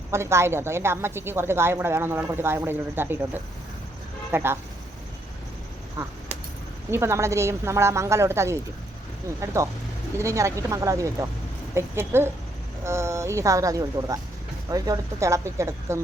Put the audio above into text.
കുറച്ച് കായം ചേർത്തോ. എന്റെ അമ്മച്ചിക്ക് കുറച്ച് കായം കൂടെ വേണമെന്നുള്ളത് കുറച്ച് കായം കൂടെ ഇതിലോട്ട് തട്ടിയിട്ടുണ്ട് കേട്ടാ. ആ, ഇനിയിപ്പോൾ നമ്മളെന്ത് ചെയ്യും? നമ്മൾ ആ മംഗലം എടുത്ത് അതി വയ്ക്കും. എടുത്തോ, ഇതിനെ ഇറക്കിയിട്ട് മംഗലം അതി വെച്ചോ. വെച്ചിട്ട് ഈ സാധനം അതി ഒഴിച്ചു കൊടുക്കാം. ഒഴിച്ചു കൊടുത്ത് തിളപ്പിച്ചെടുക്കും.